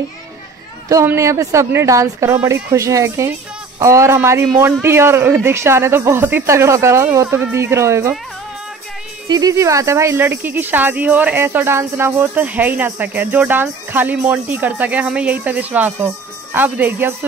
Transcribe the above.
तो हमने यहाँ पे सबने डांस करो, बड़ी खुश है कि। और हमारी मोंटी और दीक्षा ने तो बहुत ही तगड़ा करो, वो तो दिख रहा होगा। सीधी सी बात है भाई, लड़की की शादी हो और ऐसा डांस ना हो तो है ही ना सके। जो डांस खाली मोंटी कर सके, हमें यही पे विश्वास हो। अब देखिए अब।